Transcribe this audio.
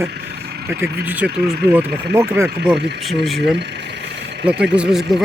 Tak jak widzicie, to już było trochę mokre, jak obornik przywoziłem. Dlatego zrezygnowałem.